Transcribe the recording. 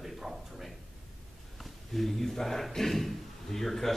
Big problem for me. Do you find, do your customers